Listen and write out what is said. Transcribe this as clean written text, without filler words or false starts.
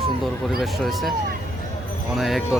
সুন্দর পরিবেশ রয়েছে, অনেক।